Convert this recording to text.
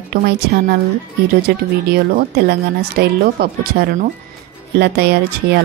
To my channel. ఈరోజు వీడియోలో తెలంగాణ స్టైల్లో పప్పుచారును ఎలా తయారు చేయాలో.